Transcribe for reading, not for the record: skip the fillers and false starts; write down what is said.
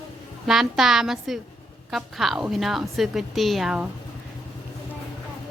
ร้านตามาซื้อกับข้าวพี่น้องซื้อก๋วยเตี๋ยว